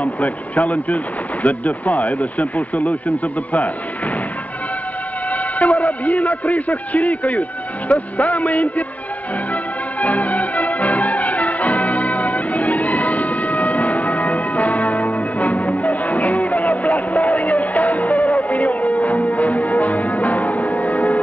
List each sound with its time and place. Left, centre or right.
0.0 s speech: left
5.3 s a man's voice: left
9.5 s music: left